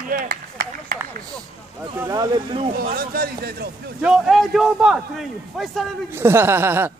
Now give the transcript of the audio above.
Laterale blu. Devo battere io. Fai stare lui dietro.